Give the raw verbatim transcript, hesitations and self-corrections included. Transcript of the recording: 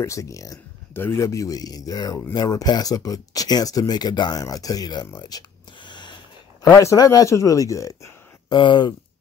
Again. W W E. They'll never pass up a chance to make a dime, I tell you that much. All right, so that match was really good. Uh,